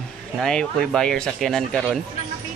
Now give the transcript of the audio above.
Naay ko'y buyer sa kinan karon.